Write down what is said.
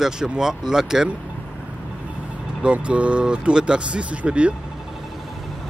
Vers chez moi, Laken. Donc, tour et taxi, si je peux dire.